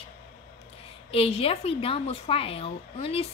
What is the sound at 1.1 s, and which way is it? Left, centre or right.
A woman's voice, left.